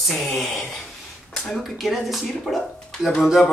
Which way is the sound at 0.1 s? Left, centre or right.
Centre.